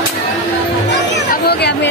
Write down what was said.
अब हो गया।